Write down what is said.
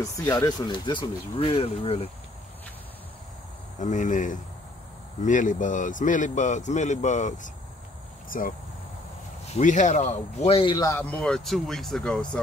See how this one is. This one is really, really, I mean, mealybugs, mealybugs, mealybugs. So we had a way lot more 2 weeks ago. So.